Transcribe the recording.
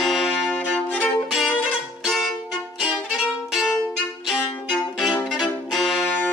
(no speech)